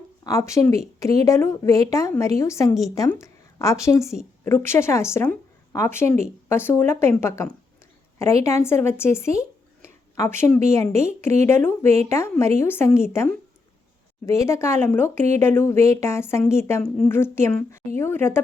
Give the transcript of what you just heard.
Option B క్రీడలు, వేట మరియు సంగీతం. Option C వృక్షశాస్త్రం. ఆప్షన్ డి పశువుల పెంపకం. రైట్ ఆన్సర్ వచ్చేసి ఆప్షన్ బి అండి, క్రీడలు, వేట మరియు సంగీతం. వేదకాలంలో క్రీడలు, వేట, సంగీతం, నృత్యం మరియు రథ.